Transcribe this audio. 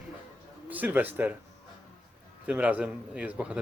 Sylwester. Tym razem jest bohaterem.